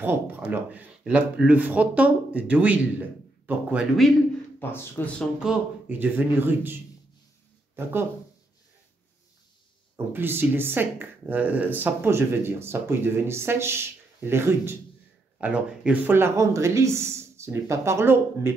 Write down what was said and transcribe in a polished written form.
Propre. Alors, le frottant d'huile. Pourquoi l'huile? Parce que son corps est devenu rude. D'accord? En plus, il est sec. Sa peau, je veux dire. Sa peau est devenue sèche, elle est rude. Alors, il faut la rendre lisse. Ce n'est pas par l'eau, mais